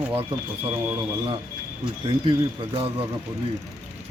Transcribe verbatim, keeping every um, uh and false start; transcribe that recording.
వార్తలు ప్రసారం అవడం వలన ఇప్పుడు టెన్ టీవీ ప్రజాదరణ పొంది.